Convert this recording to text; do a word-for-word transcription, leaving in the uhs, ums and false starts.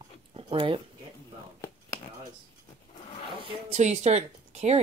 Right? Get involved. You know, it's, I don't care what Till you start caring.